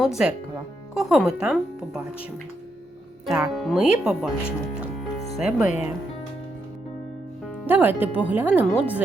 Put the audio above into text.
У дзеркало. Кого ми там побачимо? Так, ми побачимо там себе. Давайте поглянемо у дзеркало.